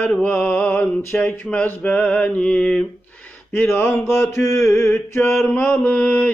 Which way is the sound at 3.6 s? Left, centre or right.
Left.